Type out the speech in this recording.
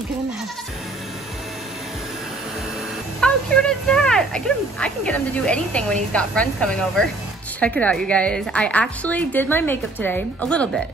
Get in the house. How cute is that? I can get him to do anything when he's got friends coming over. Check it out, you guys. I actually did my makeup today, a little bit.